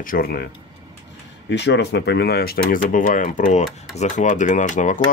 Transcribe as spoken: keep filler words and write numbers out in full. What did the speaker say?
Черные. Еще раз напоминаю, что не забываем про захват дренажного клапана.